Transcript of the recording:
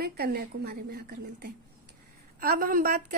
कन्याकुमारी में आकर मिलते हैं। अब हम बात